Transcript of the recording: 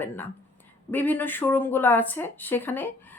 না। বিভিন্ন শোরুমগুলো আছে, সেখানে।